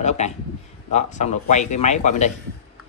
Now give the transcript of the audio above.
Ốc này. Đó, xong rồi quay cái máy qua bên đây.